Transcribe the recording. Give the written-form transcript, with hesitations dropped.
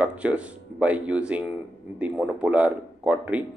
Structures by using the monopolar cautery.